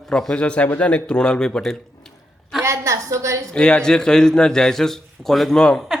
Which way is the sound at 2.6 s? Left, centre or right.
Right.